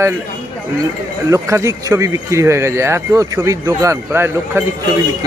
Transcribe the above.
লক্ষাধিক ছবি বিক্রি হয়ে গেছে। এত ছবির দোকান, প্রায় লক্ষাধিক ছবি বিক্রি।